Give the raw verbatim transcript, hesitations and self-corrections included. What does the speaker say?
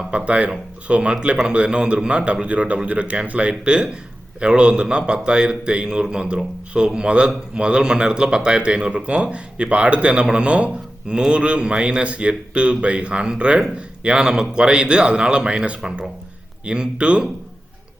பத்தாயிரம். So multiply பண்ணும்போது என்ன வந்துரும்னா double zero double zero cancel ஆகிட்டு எவ்வளோ வந்துரும்னா பத்தாயிரத்தி ஐநூறுன்னு வந்துடும். ஸோ முதல் முதல் மணி நேரத்தில் பத்தாயிரத்தி ஐநூறு இருக்கும். இப்போ அடுத்து என்ன பண்ணணும்? நூறு மைனஸ் எட்டு பை ஹண்ட்ரட். ஏன்னா நம்ம குறையுது, அதனால மைனஸ் பண்ணுறோம். இன்ட்டு.